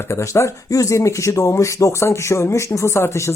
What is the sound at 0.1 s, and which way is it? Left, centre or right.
Speech, left.